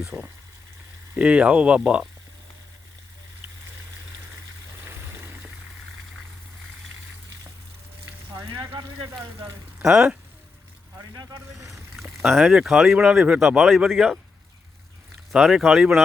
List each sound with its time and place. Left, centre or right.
0.1 s speech: right
1.1 s speech: centre
4.9 s water: right
8.3 s frying: right
8.6 s speech: right
9.8 s speech: centre
11.1 s speech: right
12.2 s speech: centre
15.3 s speech: centre